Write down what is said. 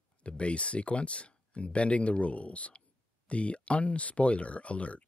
the base sequence, and bending the rules. The unspoiler alert.